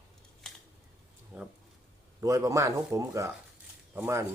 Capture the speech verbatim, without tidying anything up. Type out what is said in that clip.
ครับ โดยประมาณของผมก็ ประมาณ